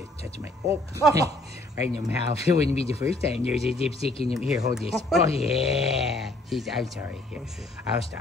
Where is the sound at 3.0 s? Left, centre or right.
Left.